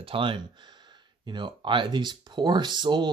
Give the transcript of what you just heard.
Time. You know, these poor souls.